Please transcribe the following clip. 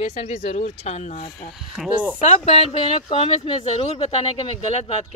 बेसन भी ज़रूर छानना आता है। तो सब बहन भाइयों ने कमेंट्स में ज़रूर बताना है कि मैं गलत बात।